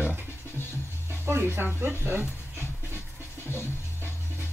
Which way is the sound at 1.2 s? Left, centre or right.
Right.